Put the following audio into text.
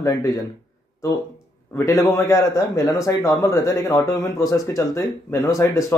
लेंटिजन। तो विटिलिगो में क्या रहता है, मेलानोसाइट नॉर्मल रहता है लेकिन auto immune process के चलते मेलानोसाइट डिस्ट्रॉय।